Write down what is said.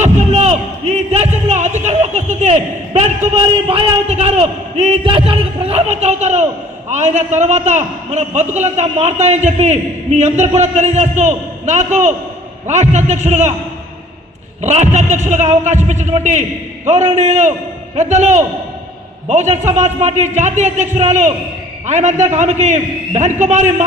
రాష్ట్రంలో, ఈ దేశంలో అధికారంలోకి వస్తుంది. బెన్ కుమారి మాయావతి గారు ఈ దేశానికి ప్రధానమంత్రి అవుతారు. ఆయన తర్వాత మన బతుకులంతా మారుతాయని చెప్పి మీ అందరు కూడా తెలియజేస్తూ, నాకు రాష్ట్ర అధ్యక్షులుగా అవకాశం ఇచ్చినటువంటి గౌరవనీయులు పెద్దలు, బహుజన్ సమాజ్ పార్టీ జాతీయ అధ్యక్షురాలు, ఆమెకి బెన్ కుమారి.